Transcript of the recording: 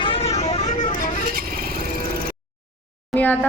मी आता.